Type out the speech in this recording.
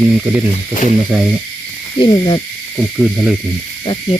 กระเด็นกระเซ็นมาใส่เนาะ กินก็ กลมกลืนกันเลยทีนี้ ตัดเห็ด